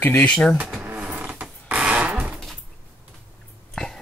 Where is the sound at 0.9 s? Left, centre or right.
Right.